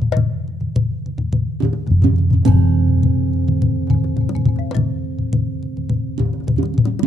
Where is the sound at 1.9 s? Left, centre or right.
Centre.